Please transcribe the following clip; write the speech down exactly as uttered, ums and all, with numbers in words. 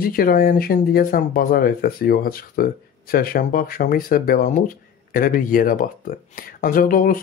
Kirayənişin deyəsən bazar ertəsi yoxa çıxdı. Çərşənbə axşamı isə Belamut elə bir yerə batdı. Ancaq doğrusu.